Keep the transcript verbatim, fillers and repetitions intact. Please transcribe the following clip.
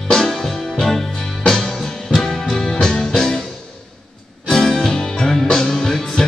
I know.